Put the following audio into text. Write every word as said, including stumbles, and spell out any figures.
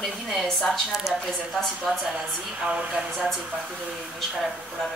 Revine sarcina de a prezenta situația la zi a organizației Partidului Mișcarea Populară.